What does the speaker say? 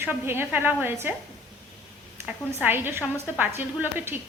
সব ভেঙে ফেলা হয়েছে। এখন সাইডের সমস্ত পাঁচিলগুলোকে ঠিক।